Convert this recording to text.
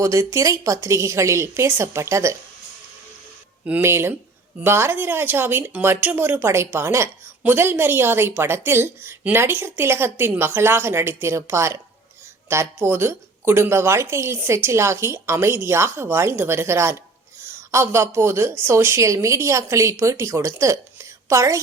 திரை பத்திரிகைகளில் பேசப்பட்டது. மேலும் பாரதி ராஜாவின் மற்றுமொரு படைப்பான முதல் மரியாதை படத்தில் நடிகர் திலகத்தின் மகளாக நடித்திருப்பார். தற்போது குடும்ப வாழ்க்கையில் செட்டிலாகி அமைதியாக வாழ்ந்து வருகிறார். அவ்வப்போது சோசியல் மீடியாக்களில் பேட்டி கொடுத்து பழைய